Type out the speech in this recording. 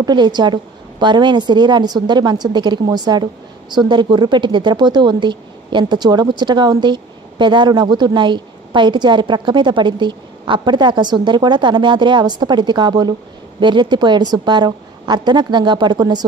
లేచాడు. బరువైన శరీరాన్ని సుందరి మంచం దగ్గరికి మోశాడు. సుందరి గుర్రుపెట్టి నిద్రపోతూ ఉంది. ఎంత చూడముచ్చటగా ఉంది. పెదాలు నవ్వుతున్నాయి. పైట జారి ప్రక్క మీద పడింది. అప్పటిదాకా సుందరి కూడా తన మాదిరే అవస్థపడింది కాబోలు. వెర్రెత్తిపోయాడు సుబ్బారావు. అర్ధనగ్నంగా పడుకున్న.